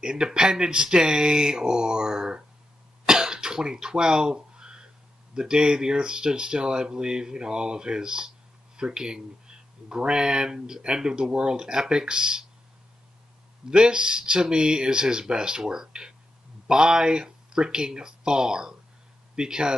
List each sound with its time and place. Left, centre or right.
0.0 s speech: centre
3.1 s throat clearing: centre
5.3 s speech: centre
13.7 s speech: right